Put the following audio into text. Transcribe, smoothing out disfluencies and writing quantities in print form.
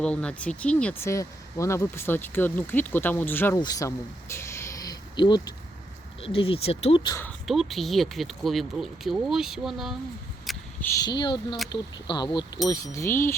Волна цвітіння, це вона випустила тільки одну квітку, там от в жару в саму. І от дивіться, тут є квіткові бруньки. Ось вона, ще одна тут. А, от ось дві.